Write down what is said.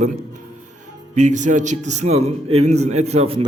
Bilgisayar çıktısını alın. Evinizin etrafında.